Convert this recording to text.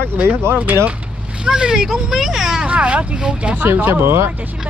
Bị hết cổ đâu chạy được. Nó đi con miếng à. Đó chị ngu chạy siêu xe bựa.